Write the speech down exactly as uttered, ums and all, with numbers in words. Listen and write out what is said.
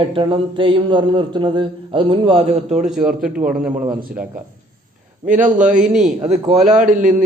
എട്ടെണ്ണത്തെയും എന്ന് പറഞ്ഞ് നിർത്തുന്നത്? അത് മുൻവാചകത്തോട് ചേർത്തിട്ട് വേണം നമ്മൾ മനസ്സിലാക്കാൻ. മിനൽ ലൈനി, അത് കോലാടിൽ നിന്ന്.